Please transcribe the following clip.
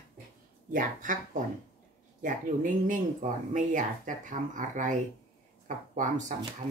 อยากพักก่อน อยากอยู่นิ่งๆก่อน ไม่อยากจะทำอะไรกับความสัมพันธ์